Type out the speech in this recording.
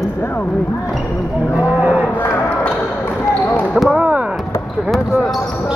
Come on! Get your hands up.